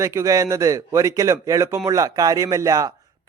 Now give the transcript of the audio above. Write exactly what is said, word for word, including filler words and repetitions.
വയ്ക്കുക എന്നത് ഒരിക്കലും എളുപ്പമുള്ള കാര്യമല്ല.